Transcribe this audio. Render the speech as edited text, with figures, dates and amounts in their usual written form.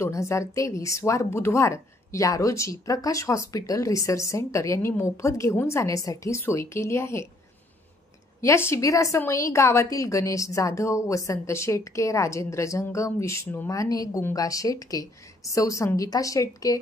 2023 वार बुधवार या रोजी प्रकाश hospital research centre यांनी मोफत घेऊन जाण्यासाठी सोय केली आहे. या शिबिरासमयी गावातील गणेश जाधव, वसंत शेटके, राजेंद्र जंगम, विष्णू माने, गुंगा शेटके, सौ संगीता शेटके.